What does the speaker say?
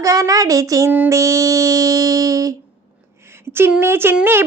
నడిచింది. చిన్ని చిన్ని.